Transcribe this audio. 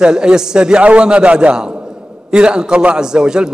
الآية السابعة وما بعدها، إلى أن قال الله عز وجل.